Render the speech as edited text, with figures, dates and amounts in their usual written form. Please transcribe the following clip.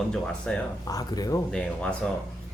먼저 왔어요. 아, 그래요? 네, 와서.